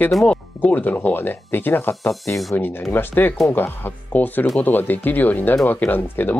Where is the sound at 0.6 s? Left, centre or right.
Left.